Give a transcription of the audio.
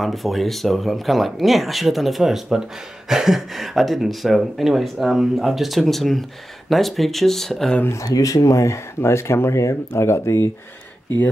Before his, so I'm kind of like, yeah, I should have done it first, but I didn't. So anyways, I've just taken some nice pictures using my nice camera here. I got the